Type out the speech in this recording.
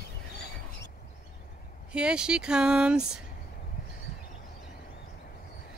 Here she comes.